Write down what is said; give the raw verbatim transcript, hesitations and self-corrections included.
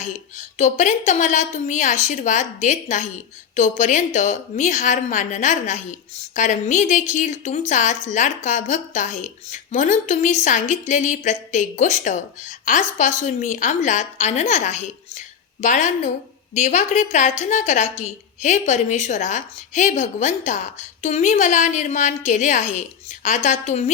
तोपर्यंत मला तुम्ही आशीर्वाद देत नाही तोपर्यंत मी हार मानणार नाही, कारण मी देखील तुमचाच लाडका भक्त आहे. म्हणून तुम्ही सांगितलेली प्रत्येक गोष्ट आजपासून मी अंमलात आणणार आहे. बाळांनो, देवाकडे प्रार्थना करा की हे परमेश्वरा, हे भगवंता, तुम्ही मला निर्माण केले आहे, आता तुम्ही.